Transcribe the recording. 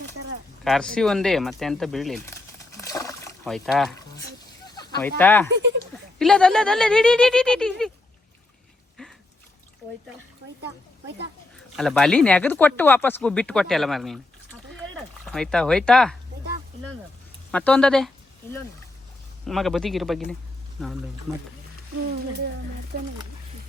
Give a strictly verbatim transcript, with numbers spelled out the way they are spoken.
ಕರ್ಸಿ ಒಂದೇ, ಮತ್ತೆ ಅಂತ ಬೀಳಲಿಲ್ಲ. ಹೋಯ್ತಾ ಹೋಯ್ತಾ? ಇಲ್ಲ, ಅದಲ್ಲ ಅದಲ್ಲ, ಇಡಿ ಇಡಿ ಇಡಿ ಇಡಿ ಇಡಿ. ಅಲ್ಲ, ಬಲಿ ನೆಗದು ಕೊಟ್ಟು ವಾಪಸ್ ಬಿಟ್ಟು ಕೊಟ್ಟೆ ಅಲ್ಲ ಮರ ನೀನು. ಹೋಯ್ತಾ ಹೋಯ್ತಾ? ಮತ್ತೊಂದದೇ ಮಗ ಬದಿಗಿರು ಬಗ್ಗಿಲಿ. ಮತ್ತೆ.